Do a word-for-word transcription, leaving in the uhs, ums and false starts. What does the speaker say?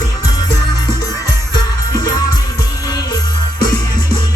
ปริญญาไม่มี